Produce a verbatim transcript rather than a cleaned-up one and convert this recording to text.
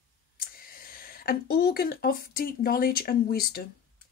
An organ of deep knowledge and wisdom.